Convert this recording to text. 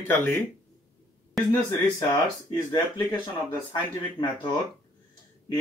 Business research is the application of the scientific method.